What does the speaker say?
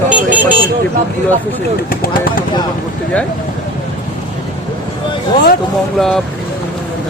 এই পাশের যে বোটগুলো আছে সেগুলো করে সুন্দরবন ঘুরতে যায়। তো মংলা।